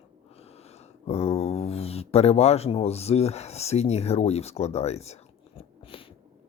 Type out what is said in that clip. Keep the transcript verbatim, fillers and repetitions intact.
Е, Переважно з синіх героїв складається.